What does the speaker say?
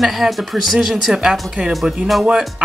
That had the precision tip applicator, but you know what?